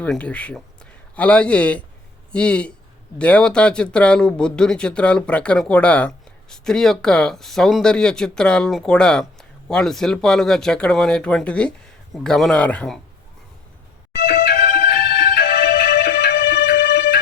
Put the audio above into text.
విషయం. అలాగే ఈ దేవతా చిత్రాలు, బుద్ధుని చిత్రాలు ప్రక్కన కూడా స్త్రీ యొక్క సౌందర్య చిత్రాలను కూడా వాళ్ళు శిల్పాలుగా చెక్కడం అనేటువంటిది గమనార్హం.